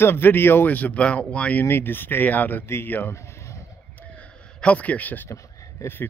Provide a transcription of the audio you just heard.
This video is about why you need to stay out of the healthcare system if you